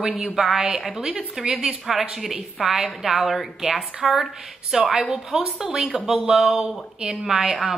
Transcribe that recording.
When you buy, I believe it's 3 of these products, you get a $5 gas card. So I will post the link below in my